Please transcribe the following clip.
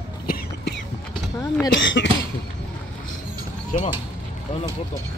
Ah, meron. Chama, una foto.